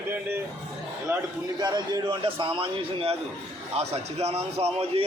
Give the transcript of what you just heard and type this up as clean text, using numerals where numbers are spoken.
ఏంటండి, ఇలాంటి పుణ్యకార్యాలు చేయడం అంటే సామాన్య విషయం కాదు. ఆ సచ్చిదానంద స్వామీజీ.